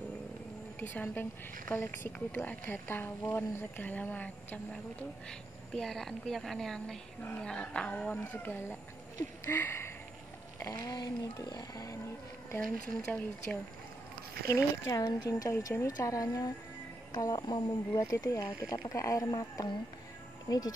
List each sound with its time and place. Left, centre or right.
0.7 s speech: left
5.7 s a woman's voice: centre; by 8.7 s left
9.5 s a sound: left
10.7 s speech: left
12.8 s a woman's voice: centre
14.5 s speech: left
18.3 s speech: left